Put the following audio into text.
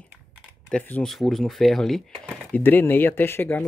Até fiz uns furos no ferro ali e drenei até chegar no